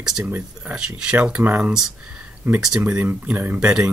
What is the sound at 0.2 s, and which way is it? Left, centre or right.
Speech, right.